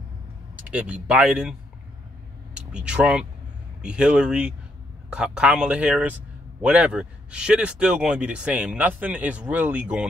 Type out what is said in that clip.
It be Biden, be Trump, be Hillary, Kamala Harris, whatever. Shit is still going to be the same. Nothing is really going